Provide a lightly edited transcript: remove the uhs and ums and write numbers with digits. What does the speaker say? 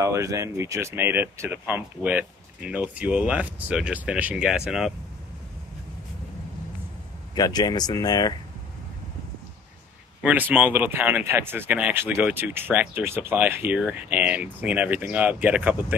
In. We just made it to the pump with no fuel left, so just finishing gassing up. Got Jameson there. We're in a small little town in Texas, gonna actually go to Tractor Supply here and clean everything up, get a couple things.